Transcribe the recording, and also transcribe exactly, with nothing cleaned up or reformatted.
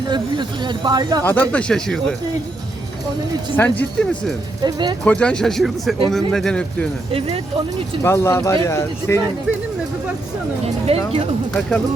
Öpüyorsun yani bayram. Adam da şaşırdı. O değil. Onun için. Sen ciddi misin? Evet. Kocan şaşırdı sen- onun neden öptüğünü. Evet, onun için. Yani Vallahi var ya, belki dedim senin- yani, Benimle bir baksana. Yani belki Takalım.